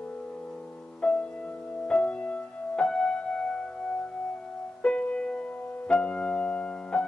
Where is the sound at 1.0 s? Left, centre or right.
Left.